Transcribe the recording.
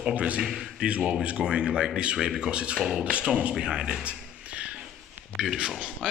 Obviously, this wall is going like this way because it follows the stones behind it. Beautiful. I